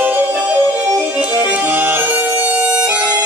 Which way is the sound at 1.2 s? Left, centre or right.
Right.